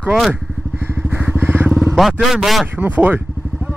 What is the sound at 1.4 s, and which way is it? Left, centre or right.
Vehicle, right.